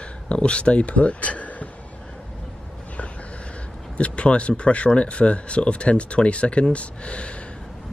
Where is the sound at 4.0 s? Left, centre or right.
Left.